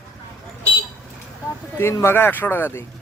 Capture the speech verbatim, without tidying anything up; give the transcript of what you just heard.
তিন ভাগা একশো টাকা দিই।